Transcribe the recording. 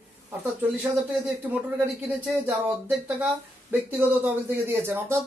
অর্থাৎ 40,000 টাকা দিয়ে একটি মোটর গাড়ি কিনেছে, যার অর্ধেক টাকা ব্যক্তিগত তহবিল থেকে দিয়েছেন। অর্থাৎ।